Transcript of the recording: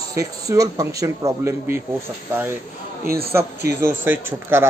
Sexual function problem भी हो सकता है। इन सब चीज़ों से छुटकारा।